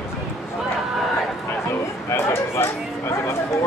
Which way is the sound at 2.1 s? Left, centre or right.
Left.